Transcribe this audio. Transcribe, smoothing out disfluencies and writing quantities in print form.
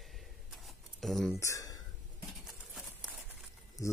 And